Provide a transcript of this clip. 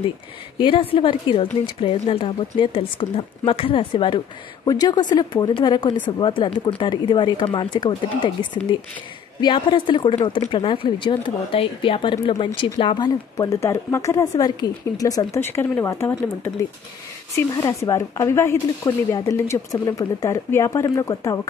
ఏ రాశుల వారికి ఈ రోజు నుంచి ప్రయోజనాలు రాబోతున్నాయో తెలుసుకుందాం. మకర రాశి వారు ఉద్యోగస్తులు ఫోన్ ద్వారా కొన్ని శుభవార్తలు అందుకుంటారు. ఇది వారి యొక్క మానసిక ఒత్తిడిని తగ్గిస్తుంది. వ్యాపారస్తులు కూడా నూతన ప్రణాళికలు విజయవంతం అవుతాయి. వ్యాపారంలో మంచి లాభాలు పొందుతారు. మకర రాశి వారికి ఇంట్లో సంతోషకరమైన వాతావరణం ఉంటుంది. సింహరాశి వారు అవివాహితులు కొన్ని వ్యాధుల నుంచి ఉపశమనం పొందుతారు. వ్యాపారంలో కొత్త అవకాశాలు.